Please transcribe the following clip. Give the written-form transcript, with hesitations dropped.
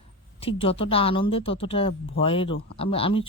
ঠিক যতটা আনন্দের ততটা ভয়েরও। আমি।